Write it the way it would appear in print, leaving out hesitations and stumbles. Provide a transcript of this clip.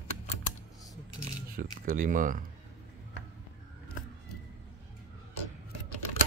Shoot kelima.